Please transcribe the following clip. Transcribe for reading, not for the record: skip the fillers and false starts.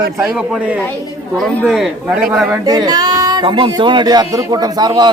சைவ பணி தொடர்ந்து நடைபெற வேண்டி கம்பம் சிவனடியார் திருக்கூட்டம் சார்பாக.